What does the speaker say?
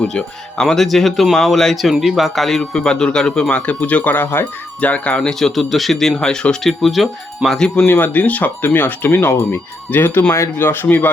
পুজো। আমাদের যেহেতু মা ওলাইচণ্ডী বা কালী রূপে বা দুর্গা রূপে মাকে পুজো করা হয়, যার কারণে চতুর্দশীর দিন হয় ষষ্ঠীর পুজো, মাঘী পূর্ণিমার দিন সপ্তমী, অষ্টমী, নবমী। যেহেতু মায়ের দশমী বা